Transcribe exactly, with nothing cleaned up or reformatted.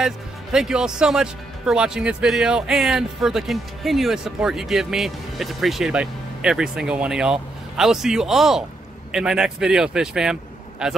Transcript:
Thank you all so much for watching this video and for the continuous support you give me. It's appreciated by every single one of y'all. I will see you all in my next video, Fish Fam. As